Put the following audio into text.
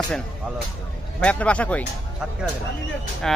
আছেন? ভালো আছি। ভাই, আপনার বাসা কই? সাতক্ষীরা জেলা।